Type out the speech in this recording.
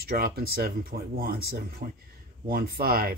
Dropping 7.1, 7.15.